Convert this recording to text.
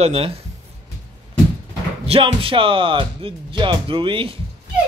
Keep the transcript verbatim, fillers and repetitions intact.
Na. Jump shot! Good job, Drewy.